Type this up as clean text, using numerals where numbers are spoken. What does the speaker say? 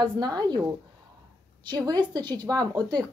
Знаю, чи вистачить вам отих.